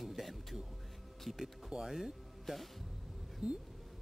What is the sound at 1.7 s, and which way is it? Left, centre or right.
Speech, right.